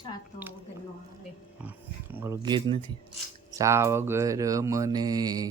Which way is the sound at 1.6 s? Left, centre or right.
Centre.